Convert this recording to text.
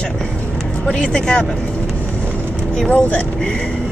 What do you think happened? He rolled it.